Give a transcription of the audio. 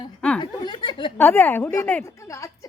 ಹಾಂ, ಅದೇ ಹುಡಿನೇ.